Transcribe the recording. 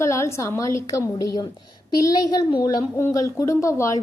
உங்களால் சமாளிக்க முடியும். பிள்ளைகள் மூலம் உங்கள் குடும்ப வாழ்வில்.